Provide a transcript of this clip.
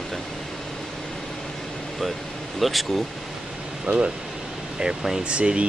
But it looks cool. But look, Airplane City.